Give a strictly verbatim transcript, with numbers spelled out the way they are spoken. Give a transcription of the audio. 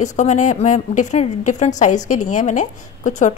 इसको मैंने मैं different different size के लिए हैं, मैंने कुछ छोटे।